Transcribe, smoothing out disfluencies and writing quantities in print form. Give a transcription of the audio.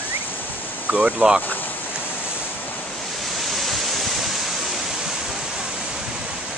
Good luck.